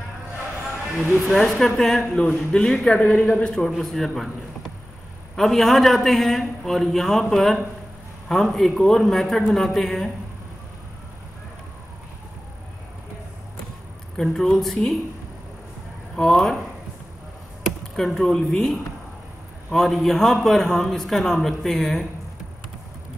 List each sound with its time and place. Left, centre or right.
1.2 s a man's voice: centre
3.0 s speech: left
3.7 s a man's voice: centre
14.1 s a woman's voice: centre
16.2 s a woman's voice: centre
17.9 s a man's voice: centre